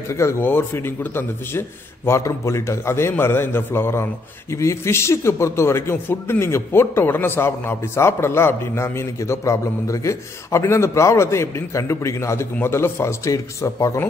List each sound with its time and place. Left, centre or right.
0.1 s a man's voice: left